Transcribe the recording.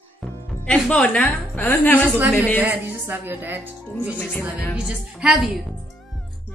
And bona, You just love your dad. You just love your dad. You just love it. You just have you.